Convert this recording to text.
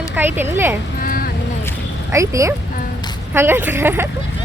ಐತೇನಿಲ್ಲೇ? ಐತಿ ಹಂಗಂದ್ರೆ.